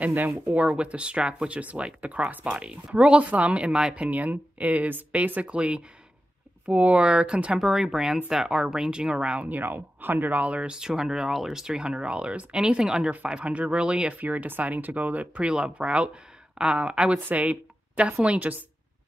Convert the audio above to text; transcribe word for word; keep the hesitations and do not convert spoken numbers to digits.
And then, or with the strap, which is like the crossbody. Rule of thumb, in my opinion, is basically for contemporary brands that are ranging around, you know, hundred dollars, two hundred dollars, three hundred dollars, anything under five hundred really, if you're deciding to go the pre-loved route, uh, I would say definitely just